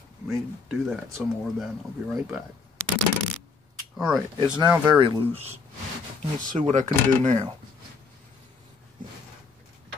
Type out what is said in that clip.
Let me do that some more then. I'll be right back. Alright, it's now very loose. Let's see what I can do now.